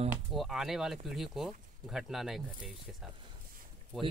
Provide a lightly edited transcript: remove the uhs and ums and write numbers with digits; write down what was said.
वो आने वाले पीढ़ी को घटना नहीं घटे इसके साथ। वही।